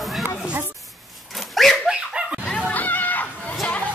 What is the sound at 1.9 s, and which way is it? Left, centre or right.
Dog, centre.